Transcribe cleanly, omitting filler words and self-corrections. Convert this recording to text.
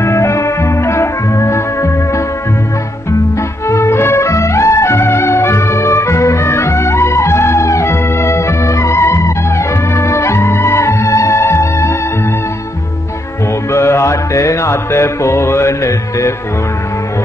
ඔබ අට අත පොවනට උන්.